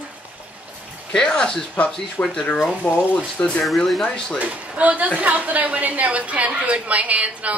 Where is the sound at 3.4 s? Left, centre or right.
Left.